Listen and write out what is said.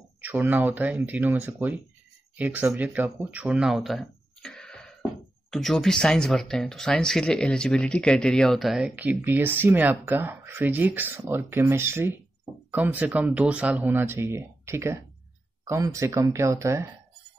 छोड़ना होता है। इन तीनों में से कोई एक सब्जेक्ट आपको छोड़ना होता है। तो जो भी साइंस भरते हैं तो साइंस के लिए एलिजिबिलिटी क्राइटेरिया होता है कि बीएससी में आपका फिजिक्स और केमिस्ट्री कम से कम 2 साल होना चाहिए, ठीक है। कम से कम क्या होता है?